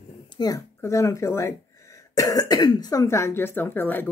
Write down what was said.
Yeah, because I don't feel like, sometimes just don't feel like